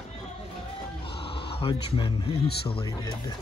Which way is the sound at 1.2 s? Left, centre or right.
Centre.